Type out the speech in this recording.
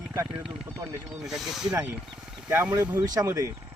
ही काटेरी झुडपं तोडण्याची भूमिका घेतली नाही. त्यामुळे भविष्यामध्ये.